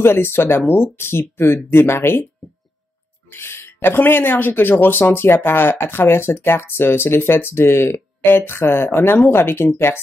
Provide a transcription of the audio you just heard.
Nouvelle histoire d'amour qui peut démarrer. La première énergie que je ressentis à travers cette carte, c'est le fait de être en amour avec une personne.